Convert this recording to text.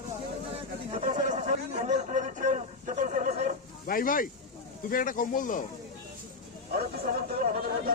চেতন sir এসেছেন, কম্বল তুলে দিচ্ছেন চেতন শর্মা স্যার। ভাই ভাই, তুমি একটা কম্বল দাও। আরতি সামন্ত আমাদের মধ্যে।